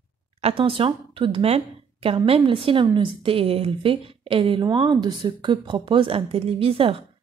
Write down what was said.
Attention tout de même, car même si la luminosité est élevée, elle est loin de ce que propose un téléviseur.